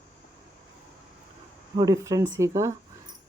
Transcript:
ನೋಡಿ ಫ್ರೆಂಡ್ಸ್, ಈಗ.